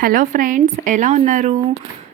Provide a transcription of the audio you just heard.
Hello friends, ఎలా ఉన్నారు?